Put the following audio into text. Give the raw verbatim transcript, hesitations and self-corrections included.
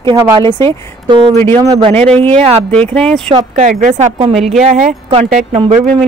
के हवाले से, तो वीडियो में बने रहिए। आप देख रहे हैं इस शॉप का एड्रेस आपको मिल गया है, कॉन्टैक्ट नंबर भी मिल।